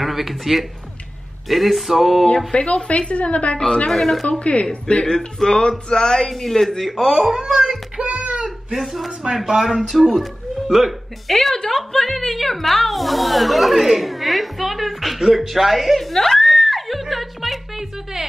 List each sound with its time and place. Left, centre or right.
0.0 s a woman's voice: centre
2.2 s a woman's voice: left
3.6 s speech: left
3.9 s speech: centre
4.3 s speech: left
5.0 s speech: centre
6.3 s speech: centre
7.1 s speech: centre
8.0 s a sound: right
8.7 s a woman's voice: centre
11.2 s a woman's voice: centre
15.1 s screaming: centre